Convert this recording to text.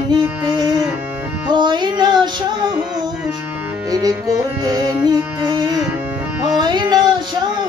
নিতে হয় না সাহস, এরে কোলে নিতে হয় না সাহস।